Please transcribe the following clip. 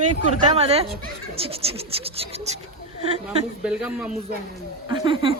मी कुर्त्यामध्ये चिक चिक चिक चिक चिक. मामूस बेलगाम मामूस आहे.